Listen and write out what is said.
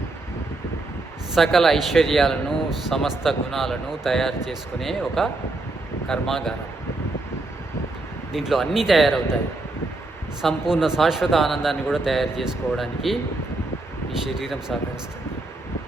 సకల ఐశ్వర్యాలను, సమస్త గుణాలను తయారు చేసుకునే ఒక కర్మాగారం. దీంట్లో అన్నీ తయారవుతాయి. సంపూర్ణ శాశ్వత ఆనందాన్ని కూడా తయారు చేసుకోవడానికి ఈ శరీరం సహకరిస్తుంది.